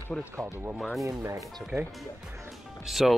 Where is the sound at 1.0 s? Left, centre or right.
Right.